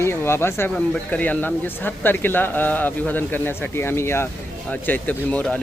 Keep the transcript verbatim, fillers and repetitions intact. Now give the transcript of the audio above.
बाबासाहेब आंबेडकर यांना म्हणजे सात तारखेला अ, अभिवादन करण्यासाठी आम्ही या अ, चैत्यभूमीवर आलो.